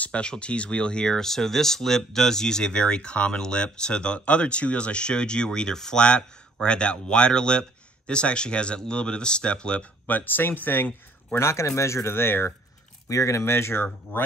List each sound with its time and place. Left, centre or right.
0.0 s speech: centre
10.0 s speech: left
11.3 s speech: left
13.1 s speech: left